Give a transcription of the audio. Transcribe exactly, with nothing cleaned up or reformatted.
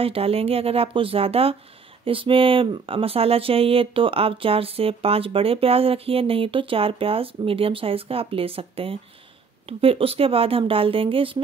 डालेंगे। अगर आपको ज़्यादा इसमें मसाला चाहिए तो आप चार से पाँच बड़े प्याज रखिए, नहीं तो चार प्याज मीडियम साइज़ का आप ले सकते हैं। तो फिर उसके बाद हम डाल देंगे इसमें।